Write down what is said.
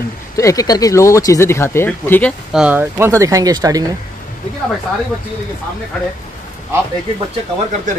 तो एक एक करके लोगों को चीज़ें दिखाते हैं, ठीक है। कौन सा दिखाएंगे स्टार्टिंग में? देखिए ना भाई, सारे बच्चे देखिए सामने खड़े हैं, आप एक एक बच्चे कवर करते।